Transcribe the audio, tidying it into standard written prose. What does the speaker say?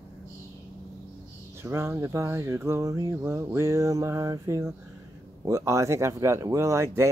Surrounded by your glory, what will my heart feel? Well, I think I forgot. Will I dance?